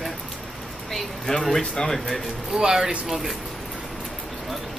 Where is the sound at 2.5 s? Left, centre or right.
Right.